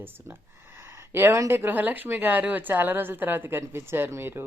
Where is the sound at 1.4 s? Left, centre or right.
Right.